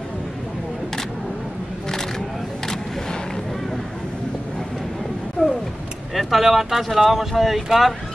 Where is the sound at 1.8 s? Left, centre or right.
Centre.